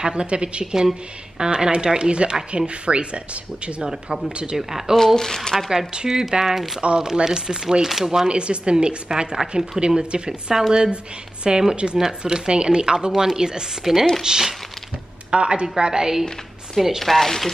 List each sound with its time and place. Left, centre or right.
0.0 s a woman's voice: right
3.8 s speech: centre
4.3 s a woman's voice: right
4.6 s speech: centre
4.9 s speech: centre
5.9 s speech: centre
8.3 s a woman's voice: right
17.0 s speech: centre